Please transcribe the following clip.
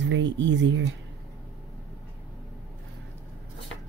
Very easier.